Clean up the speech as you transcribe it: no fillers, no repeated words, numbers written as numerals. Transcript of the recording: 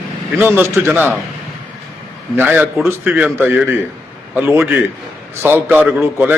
ಇನ್ನೊಂದಷ್ಟು ಜನ ನ್ಯಾಯ ಕೊಡಿಸ್ತೀವಿ ಅಂತ ಹೇಳಿ ಅಲ್ಲಿ ಹೋಗಿ ಸಾಹುಕಾರಗಳು, ಕೊಲೆ.